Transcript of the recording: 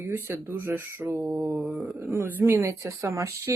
Боюся дуже, що, ну, зміниться сама щільність.